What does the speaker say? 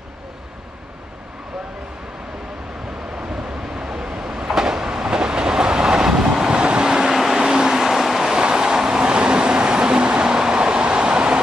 (no speech)